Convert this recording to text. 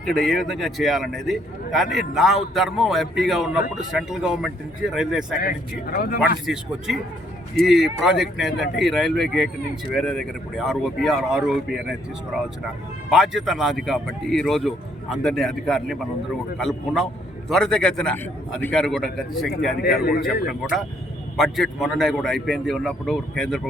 ఇక్కడ ఏ విధంగా చేయాలనేది. కానీ నా ధర్మం ఎంపీగా ఉన్నప్పుడు సెంట్రల్ గవర్నమెంట్ నుంచి, రైల్వే శాఖ నుంచి ఫండ్స్ తీసుకొచ్చి ఈ ప్రాజెక్ట్ని ఏంటంటే ఈ రైల్వే గేట్ నుంచి వేరే దగ్గర ఇప్పుడు ఆర్ఓబి అనేది తీసుకురావాల్సిన బాధ్యత నాది. కాబట్టి ఈరోజు అందరినీ అధికారుల్ని మనందరం కూడా కలుపుకున్నాం. త్వరితగతిన అధికారి కూడా, గతిశక్తి అధికారి కూడా చెప్పడం కూడా, బడ్జెట్ మొన్ననే కూడా అయిపోయింది ఉన్నప్పుడు కేంద్ర.